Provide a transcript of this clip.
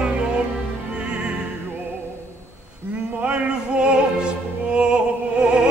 Mio, ma il vostro.